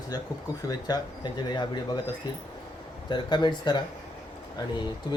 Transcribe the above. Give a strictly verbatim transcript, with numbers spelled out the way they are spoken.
खूप खूप शुभेच्छा. त्यांच्या घरी हा व्हिडिओ बघत असतील तर कमेंट्स करा आणि तुम्ही.